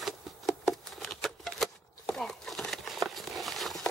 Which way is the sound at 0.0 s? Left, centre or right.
Centre.